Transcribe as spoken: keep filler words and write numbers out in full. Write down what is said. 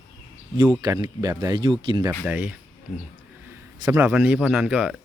อยู่กันแบบใดอยู่กินแบบใดอืม สำหรับวันนี้พ่อนันก็